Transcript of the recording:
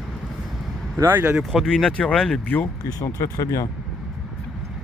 Là, il a des produits naturels et bio qui sont très très bien.